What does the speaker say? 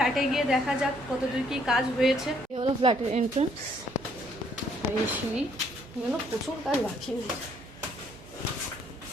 ফ্ল্যাটে গিয়ে দেখা যাক কতদূর কি কাজ হয়েছে। এই হলো ফ্ল্যাটের এন্ট্রান্স আর এই সিঁড়ি, এগুলো প্রচুর কাজ বাকি রয়েছে।